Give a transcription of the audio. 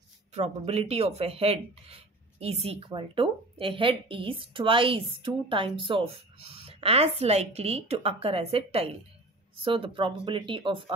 Probability of a head is equal to, a head is twice, two times of as likely to occur as a tail. So the probability of